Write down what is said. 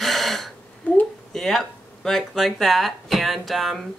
Yep, like that. And